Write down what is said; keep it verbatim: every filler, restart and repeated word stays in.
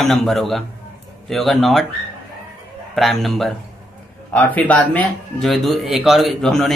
Number होगा, तो ये होगा not prime number. और फिर बाद में जो एक और जो हम लोगों ने।